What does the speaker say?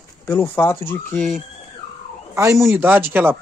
Pelo fato de que a imunidade que ela